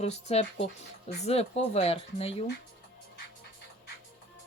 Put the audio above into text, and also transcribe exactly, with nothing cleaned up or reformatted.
Сцепку з поверхнею.